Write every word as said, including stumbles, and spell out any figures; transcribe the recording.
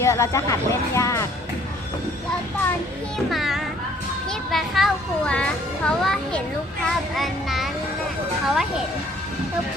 ยอะเราจะหัดเล่นยาก แล้วตอนที่มาพี่ไปเข้าครัว เพราะว่าเห็นรูปภาพอันนั้นน่ะเพราะว่าเห็นรูป